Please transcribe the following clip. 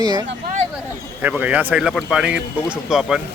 आहे. हे बघा, या साईडला पण पाणी बघू शकतो आपण.